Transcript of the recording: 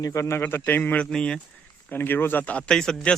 करण्याकरता टाईम मिळत नाही आहे, कारण की रोज आताही सध्या.